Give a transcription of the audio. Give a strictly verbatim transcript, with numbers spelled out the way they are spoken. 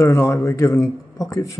And I were given pockets.